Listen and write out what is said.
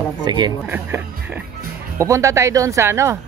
Sige. Pupunta tayo doon sa ano?